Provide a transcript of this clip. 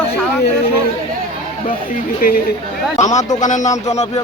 আমার দোকানের নাম জনপ্রিয়।